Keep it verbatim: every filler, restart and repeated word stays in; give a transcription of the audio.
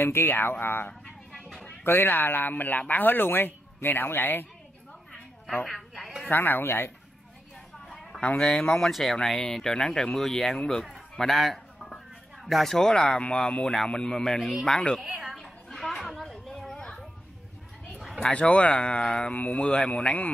Em ký gạo à, có nghĩa là là mình làm bán hết luôn đi, ngày nào cũng vậy. Ồ, sáng nào cũng vậy. Không, cái món bánh xèo này trời nắng trời mưa gì ăn cũng được, mà đa đa số là mùa nào mình mình bán được. Đa số là mùa mưa hay mùa nắng.